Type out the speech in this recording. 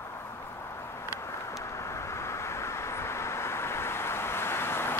(no speech)